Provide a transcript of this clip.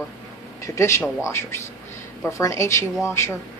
traditional washers. But for an HE washer,